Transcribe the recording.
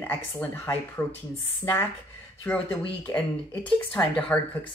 Excellent high protein snack throughout the week, and it takes time to hard cook.